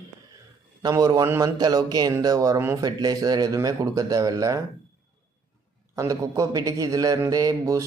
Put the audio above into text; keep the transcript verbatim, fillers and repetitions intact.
நம்ம ஒரு one month அளவுக்கு எந்த உரமும் ஃபெர்டிலைசர் எதுவுமே கொடுக்க தேவையில்ல. அந்த கொக்கோ பீட்டுக்கு இதிலேருந்தே பூஸ்ட்.